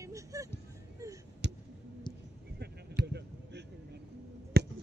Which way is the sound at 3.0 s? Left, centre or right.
Right.